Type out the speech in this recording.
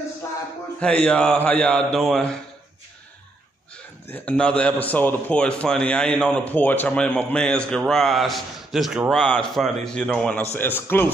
Hey y'all, how y'all doing? Another episode of Porch Funny. I ain't on the porch. I'm in my man's garage. This garage funnies, you know what I'm saying? Exclusive.